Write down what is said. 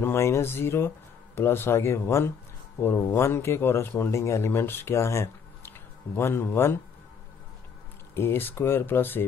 Minus 0 plus आगे 1, और 1 के कॉरस्पॉन्डिंग एलिमेंट्स क्या हैं, 1 1, a square plus a।